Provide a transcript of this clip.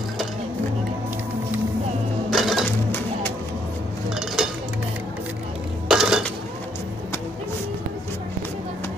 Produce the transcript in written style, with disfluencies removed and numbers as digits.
Like, so yeah, and then the class.